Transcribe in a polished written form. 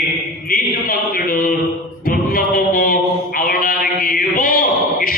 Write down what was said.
నీతిమంతుడు దుర్లభము అవడానికి ఏమో.